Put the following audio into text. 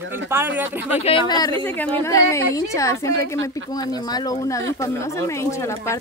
El palo le Es que a mí me da risa que a mí no se me hincha. Siempre que me pica un animal o una avispa, a mí no se me hincha la parte.